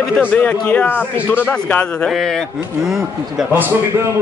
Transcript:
Teve também aqui a pintura das casas, né? É, Nós convidamos.